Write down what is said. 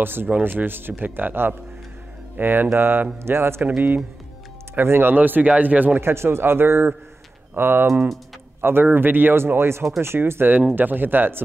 Closest RunnersRoost to pick that up. And yeah, that's gonna be everything on those two guys. If you guys wanna catch those other videos and all these Hoka shoes, then definitely hit that